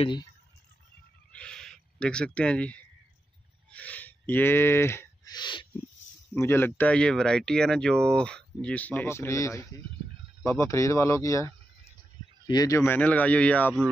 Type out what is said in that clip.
जी देख सकते हैं जी, ये मुझे लगता है ये वैरायटी है ना जो जिसने इसने लगाई थी, बाबा फरीद वालों की है। ये जो मैंने लगाई हुई है, आप।